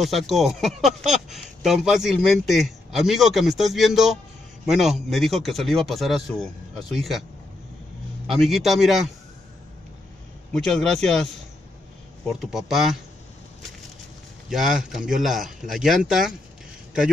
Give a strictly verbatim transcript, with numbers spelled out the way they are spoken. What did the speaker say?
Saco tan fácilmente. Amigo que me estás viendo, bueno, me dijo que se le iba a pasar a su, a su hija. Amiguita, mira, muchas gracias por tu papá. Ya cambió la, la llanta. Cayó.